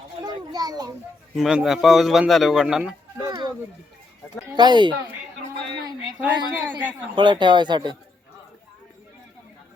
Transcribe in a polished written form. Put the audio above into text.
बंद, पाऊस बंद झाला, उघडणार ना. काय फळं ठेवायसाठी.